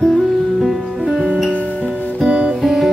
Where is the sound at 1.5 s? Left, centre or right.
Left.